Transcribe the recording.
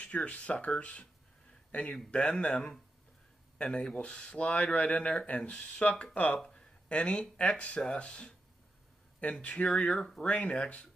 Suckers, and you bend them and they will slide right in there and suck up any excess interior RainX.